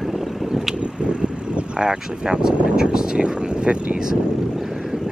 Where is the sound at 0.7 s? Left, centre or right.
Right.